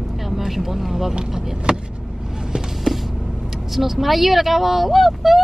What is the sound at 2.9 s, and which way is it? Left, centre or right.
Power windows, centre.